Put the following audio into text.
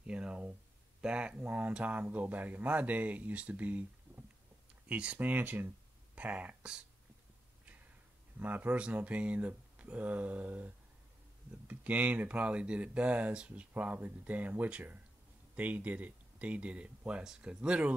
You know, back long time ago, back in my day, it used to be expansion packs. In my personal opinion, the game that probably did it best was probably the damn Witcher. They did it. They did it west, because literally.